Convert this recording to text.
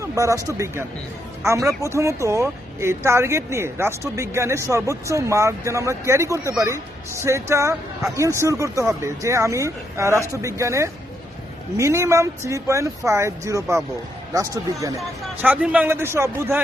বা রাষ্ট্রবিজ্ঞান। আমরা প্রথমত এই টার্গেট নিয়ে রাষ্ট্রবিজ্ঞানের সর্বোচ্চ মার্ক যেন আমরা ক্যারি করতে পারি, সেটা ইনশিওর করতে হবে যে আমি রাষ্ট্রবিজ্ঞানে মিনিমাম 3.50 পাবো রাষ্ট্রবিজ্ঞানে। স্বাধীন বাংলাদেশ অভ্যুদয়।